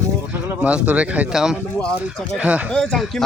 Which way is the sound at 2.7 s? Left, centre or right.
Centre.